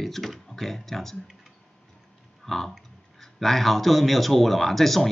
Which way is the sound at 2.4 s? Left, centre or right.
Centre.